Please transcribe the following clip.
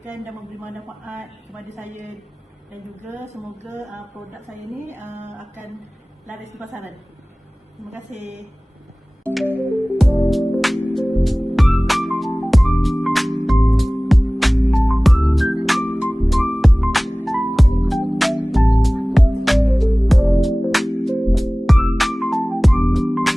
Dan memberi manfaat kepada saya dan juga semoga produk saya ni akan laris di pasaran. Terima kasih.